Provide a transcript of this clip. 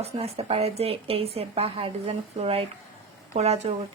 প্রশ্ন আসতে পারে যে HF বা হাইড্রোজেন ফ্লোরাইড পোলার যৌগ।